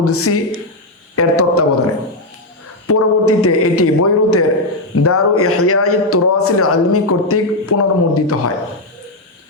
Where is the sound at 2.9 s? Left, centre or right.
Left.